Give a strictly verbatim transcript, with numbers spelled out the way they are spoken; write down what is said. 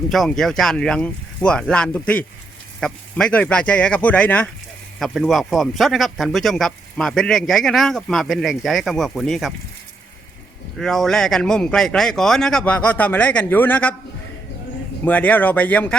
ช่องเจียวชานเรื่องวัวลานทุกที่ ครับไม่เคยปลาใจกับผู้ใดนะครับเป็นวัวฟอร์มสดนะครับท่านผู้ชมครับมาเป็นแรงใจกันนะครับมาเป็นแรงใจกับวัวคู่นี้ครับ เราแลกกันมุมไกลๆก่อนนะครับ ว่าเขาทำอะไรกันอยู่นะครับ เมื่อเดี๋ยวเราไปเยี่ยม